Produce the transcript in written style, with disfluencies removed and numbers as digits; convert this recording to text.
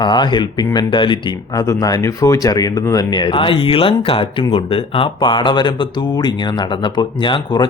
ആ ഹെൽപ്പിംഗ് മെന്റാലിറ്റിയും അതൊന്ന് അനുഭവിച്ചറിയേണ്ടത് തന്നെയായിരുന്നു. ആ ഇളം കാറ്റും കൊണ്ട് ആ പാടവരമ്പത്തൂടി ഇങ്ങനെ നടന്നപ്പോൾ ഞാൻ കുറച്ച്